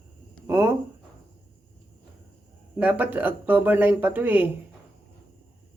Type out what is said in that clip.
Oh. Dapat October 9 pa to eh.